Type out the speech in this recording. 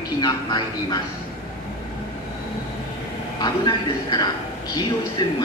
きが参ります。危ないですから黄色い線ま